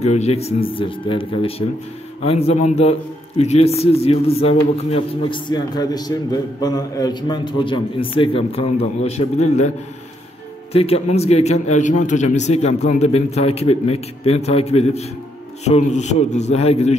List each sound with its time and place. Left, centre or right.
0.0 s a man's voice: left
10.7 s a man's voice: left